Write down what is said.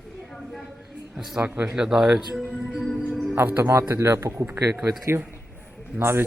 Ось так виглядають автомати для покупки квитків. Навіть.